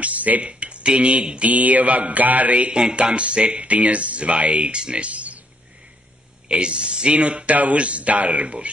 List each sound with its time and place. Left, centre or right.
0.0 s a sound: right
0.5 s speech: right
1.5 s speech: right
2.7 s speech: right
6.5 s speech: right